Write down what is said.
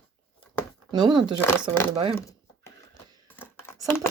Ну, воно дуже красиво виглядає. Сам.